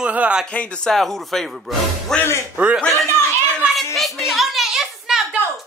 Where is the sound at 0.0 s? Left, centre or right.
Centre.